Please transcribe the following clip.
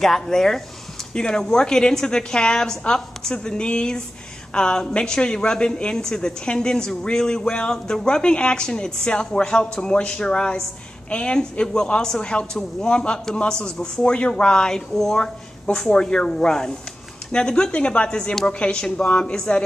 Got there. You're going to work it into the calves, up to the knees. Make sure you rub it into the tendons really well. The rubbing action itself will help to moisturize, and it will also help to warm up the muscles before your ride or before your run. Now, the good thing about this Embrocation Balm is that